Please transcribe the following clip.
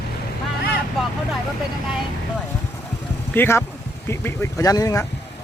มาบอกเขาหน่อยว่าเป็นยังไง พี่ครับพี่ขออนุญาตนิดนึงครับ